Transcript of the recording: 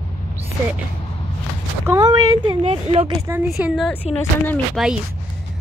Sí. ¿Cómo voy a entender lo que están diciendo si no son de mi país?